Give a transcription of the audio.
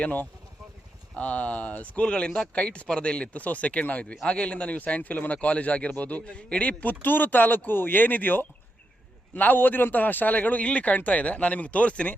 ಏನು ಸ್ಕೂಲ್ಗಳಿಂದ kite ಸ್ಪರ್ಧೆಯಲ್ಲಿತ್ತು. So second ನಾವಿದ್ವಿ. ಹಾಗೆ ಇಲ್ಲಿಂದ ನೀವು Saint Philomena college ಆಗಿರ್ಬೋದು, ಇಡೀ ಪುತ್ತೂರು ತಾಲೂಕು ಏನಿದೆಯೋ ನಾವು ಓದಿರುವಂತಹ ಶಾಲೆಗಳು ಇಲ್ಲಿ ಕಾಣ್ತಾ ಇದೆ. ನಾನು ನಿಮಗೆ ತೋರಿಸ್ತೀನಿ.